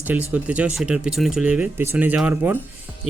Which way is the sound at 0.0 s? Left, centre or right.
Centre.